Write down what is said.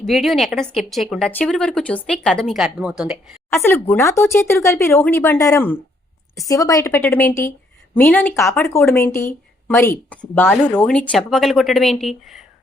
వీడియోని ఎక్కడ స్కిప్ చేయకుండా చివరి వరకు చూస్తే కథ మీకు అర్థమవుతుంది. అసలు గుణాతో చేతులు కలిపి రోహిణి బండారం శివ బయట పెట్టడం ఏంటి? మీనాని కాపాడుకోవడం ఏంటి? మరి బాలు రోహిణి చెప్పపగలగొట్టడం ఏంటి?